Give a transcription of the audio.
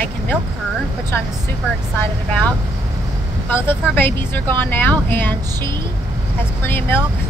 I can milk her, which I'm super excited about. Both of her babies are gone now, and she has plenty of milk.